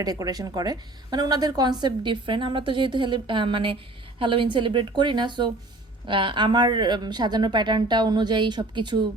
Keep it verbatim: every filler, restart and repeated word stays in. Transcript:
Decoration করে, মানে ওনাদের কনসেপ্ট ডিফারেন্ট। আমরা তো যেহেতু হেলে মানে হ্যালোউইন সেলিব্রেট করি না, সো আমার সাজানো প্যাটার্নটা অনুযায়ী সব কিছু।